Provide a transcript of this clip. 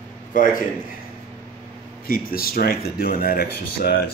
If I can keep the strength of doing that exercise.